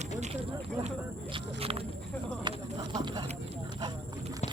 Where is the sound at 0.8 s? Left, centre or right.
Right.